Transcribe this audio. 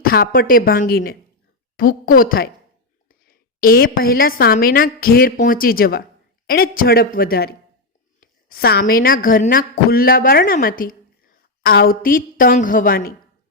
થાપટે ભાંગીને ભૂક્કો થાય એ પહેલાં સામેના ઘેર પહોંચી જવા એણે ઝડપ વધારી. સામેના ઘરના ખુલ્લા બારણામાંથી આવતી તંગ હવાની.